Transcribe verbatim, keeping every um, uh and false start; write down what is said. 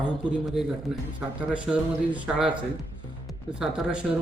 शाहूपुरीमध्ये घटना आहे. सातारा शहरमध्ये शाळा असेल तर सातारा शहर.